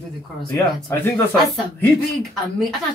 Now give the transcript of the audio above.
Do the chorus of that song. Yeah, I think that's a hit. Big amazing. Hata.